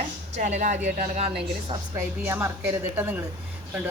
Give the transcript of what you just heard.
Channel ആദ്യമായിട്ടാണ് കാണണമെങ്കിൽ subscribe ചെയ്യാൻ മറക്കരുത് കേട്ടോ നിങ്ങൾ. കണ്ടു.